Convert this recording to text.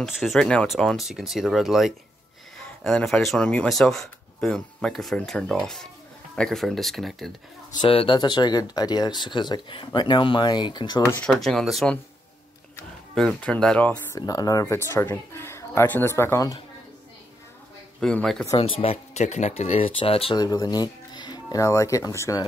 Because right now it's on, so you can see the red light. And then if I just want to mute myself, boom, microphone turned off. Microphone disconnected. So that's actually a good idea, because like right now my controller's charging on this one. Boom, turn that off. None of it's charging. I turn this back on. Boom, microphone's back to connected. It's actually really neat, and I like it. I'm just gonna